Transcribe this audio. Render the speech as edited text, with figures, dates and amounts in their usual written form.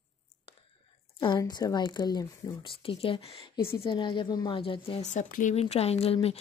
And cervical lymph nodes, ठीक है। इसी तरह जब हम आ जाते हैं सबक्लेवियन ट्रायंगल में।